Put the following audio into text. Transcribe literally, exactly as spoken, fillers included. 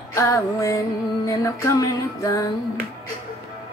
I win and I'm coming and done.